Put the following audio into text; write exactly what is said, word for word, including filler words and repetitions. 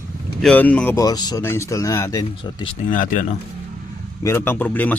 Yun mga boss, so na-install na natin. So testing natin ano. Meron pang problema.